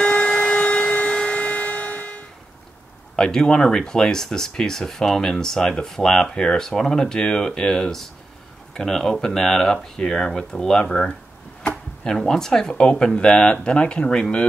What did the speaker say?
I do want to replace this piece of foam inside the flap here, so what I'm going to do is I'm going to open that up here with the lever. And once I've opened that, then I can remove